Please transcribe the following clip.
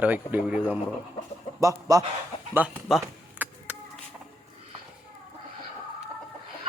வைக்கக்கூடிய வீடியோ தான் ப்ரோ. பா பா பா பா.